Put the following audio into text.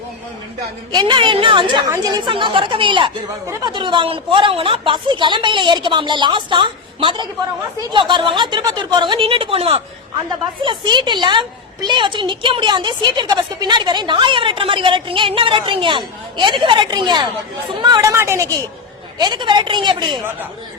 என்ன என்ன 5 நிமிஷம் தான் திறக்கவே இல்ல. திருப்பத்தூர் வாங்க போறவங்கன்னா பஸ் கிளம்பையில ஏறிக்குவாம்ல. லாஸ்டா மதுரைக்கு போறவங்க சீட்ல உட்காருவாங்க, திருப்பத்தூர் போறவங்க நின்னுட்டு போனுவான். அந்த பஸ்ல சீட் இல்ல, பிள்ளைய வச்சு நிக்க முடியாது. சீட் இருக்க பஸ்க்கு பின்னாடி வர நாயை விரட்டுற மாதிரி விரட்டுறீங்க. என்ன விரட்டுறீங்க? எதுக்கு விரட்டுறீங்க? சும்மா விட மாட்டேன் இன்னைக்கு. எதுக்கு விரட்டுறீங்க இப்படி?